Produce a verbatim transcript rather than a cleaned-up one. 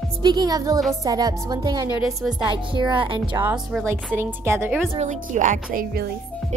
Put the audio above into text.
Speaking of the little setups, one thing I noticed was that Kira and Josh were like sitting together. It was really cute, actually. I really,